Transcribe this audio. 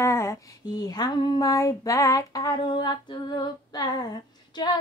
He had my back, I don't have to look back. Just.